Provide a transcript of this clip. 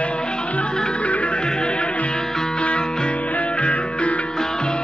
(no speech)